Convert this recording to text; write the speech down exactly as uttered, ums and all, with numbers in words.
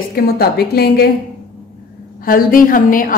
के मुताबिक लेंगे। हल्दी हमने।